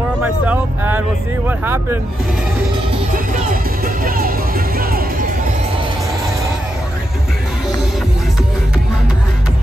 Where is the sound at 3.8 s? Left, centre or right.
Right.